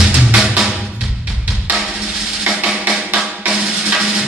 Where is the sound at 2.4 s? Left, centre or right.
Centre.